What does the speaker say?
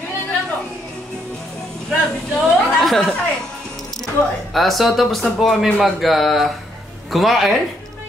So tapos na po kami mag kumain.